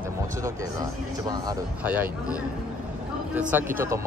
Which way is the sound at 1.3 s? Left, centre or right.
Centre.